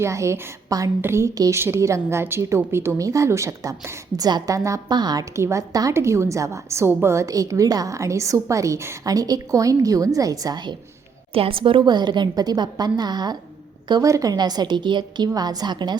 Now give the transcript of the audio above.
आहे. पांढरी केशरी रंगाची टोपी तुम्ही घालू शकता. जाताना पाट किंवा ताट घेऊन जावा. सोबत एक विडा आणि सुपारी आणि एक कॉईन घेऊन जायचं आहे. त्याचबरोबर गणपती बाप्पांना कवर करण्यासाठी किंवा झाकण्यासाठी.